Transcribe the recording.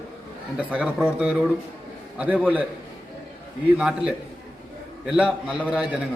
എന്റെ സഹപ്രവർത്തകരോടും അതേപോലെ ഈ നാട്ടിലെ എല്ലാ നല്ലവരായ ജനങ്ങൾ.